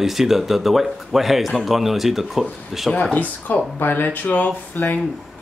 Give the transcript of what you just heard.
You see the white hair is not gone, you see the coat, the short coat. Yeah, it's called bilateral flank.